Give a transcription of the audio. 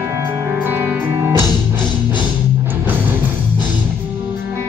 (no speech)